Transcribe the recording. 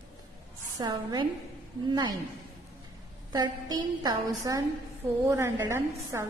7 9, 13,407.